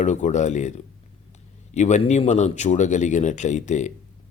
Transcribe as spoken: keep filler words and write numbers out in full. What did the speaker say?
కూడా లేదు. ఇవన్నీ మనం చూడగలిగినట్లయితే.